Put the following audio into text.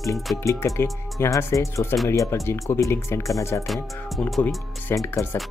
Link पे click करके यहाँ से सोशल मीडिया पर जिनको भी लिंक सेंड करना चाहते हैं उनको भी सेंड कर सकते।